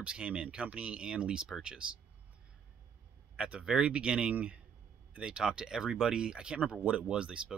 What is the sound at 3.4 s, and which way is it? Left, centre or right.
Speech, centre.